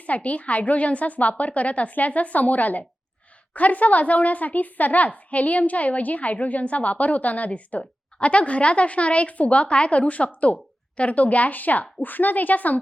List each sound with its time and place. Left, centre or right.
0.0 s a woman's voice: left